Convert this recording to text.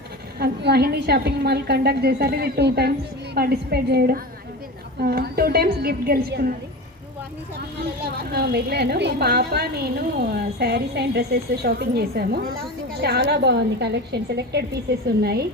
వాహిని shopping mall conduct చేశారు. ఇది 2 times participate చేయడం, 2 టైమ్స్ గిఫ్ట్ గెలుచుకున్నాను. వెళ్ళాను. మా పాప నేను శారీస్ and dresses shopping చేసాము. చాలా బాగుంది collection, selected pieces ఉన్నాయి.